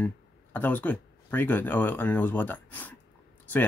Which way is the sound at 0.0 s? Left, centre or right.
Centre.